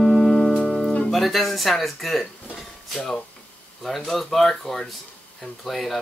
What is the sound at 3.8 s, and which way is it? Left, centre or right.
Speech, centre.